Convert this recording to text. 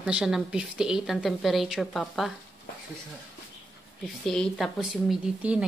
Na siya ng 58 ang temperature, Papa. 58, tapos humidity.